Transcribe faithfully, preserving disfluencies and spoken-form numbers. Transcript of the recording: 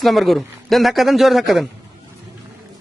নম্বর গরু দেন, ধাক্কা দেন, জোরে ধাক্কা দেন।